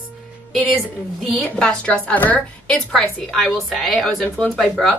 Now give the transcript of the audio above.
It is the best dress ever. It's pricey, I will say. I was influenced by Brooke.